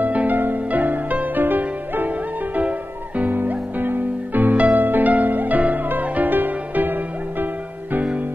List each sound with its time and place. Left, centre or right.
0.0 s music: right